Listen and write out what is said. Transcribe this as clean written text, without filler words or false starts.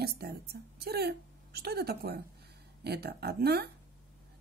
Ставится тире. Что это такое? Это одна.